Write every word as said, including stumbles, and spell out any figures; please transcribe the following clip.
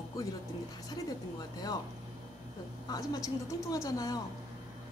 먹고 이랬던 게 다 살이 됐던 것 같아요. 아, 아줌마 지금도 뚱뚱하잖아요.